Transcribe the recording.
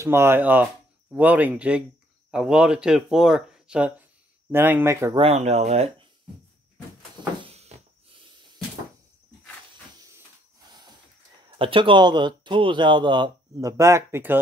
My welding jig. I welded to the floor so then I can make a ground out of that. I took all the tools out of the back because